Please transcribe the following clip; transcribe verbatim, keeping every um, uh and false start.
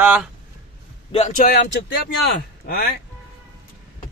À, điện cho em trực tiếp nhá. Đấy.